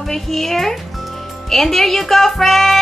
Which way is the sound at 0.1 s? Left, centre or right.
Centre.